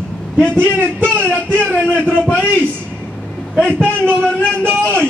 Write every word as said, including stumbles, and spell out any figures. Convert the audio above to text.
Que tiene toda la tierra en nuestro país, están gobernando hoy.